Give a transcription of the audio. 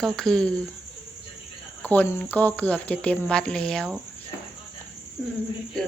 ก็คือ คนก็เกือบจะเต็มวัดแล้ว